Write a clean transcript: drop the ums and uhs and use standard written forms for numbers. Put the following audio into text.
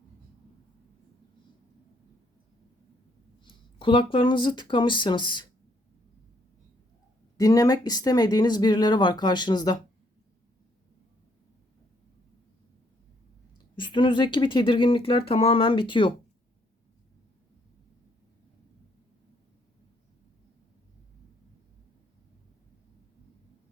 Kulaklarınızı tıkamışsınız. Dinlemek istemediğiniz birileri var karşınızda. Üstünüzdeki bir tedirginlikler tamamen bitiyor.